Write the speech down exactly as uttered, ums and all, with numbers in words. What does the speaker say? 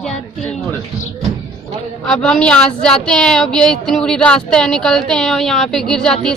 अब हम यहाँ से जाते हैं, अब ये इतनी बुरी रास्ते है, निकलते हैं और यहाँ पे गिर जाती है।